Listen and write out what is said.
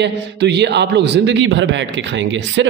है, तो ये आप लोग ज़िंदगी भर बैठ के खाएंगे। सिर्फ।